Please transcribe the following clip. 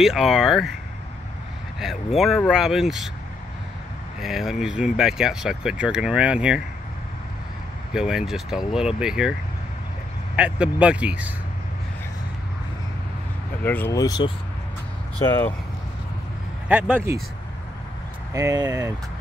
We are at Warner Robins, and let me zoom back out so I quit jerking around here. Go in just a little bit here at the Buccees. There's Elusive. So at Buccees, and